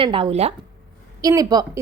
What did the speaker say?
ഉണ്ടാവില്ല. ഇന്നിപ്പോൾ.